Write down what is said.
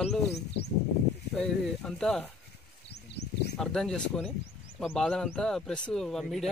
వాళ్ళు ఇది అంతా అర్థం చేసుకొని మా బాధనంతా ప్రెస్ మీడియా.